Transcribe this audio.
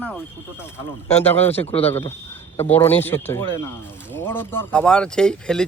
না, ওই সুতোটা ভালো না। হ্যাঁ, দেখো চেক করে দেখো তো, বড় নিয়ে এসছে করে না, বড় দরকার। আবার সেই ফেলি।